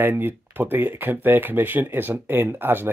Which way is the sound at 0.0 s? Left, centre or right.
Right.